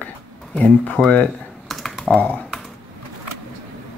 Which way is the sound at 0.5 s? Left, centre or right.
Left.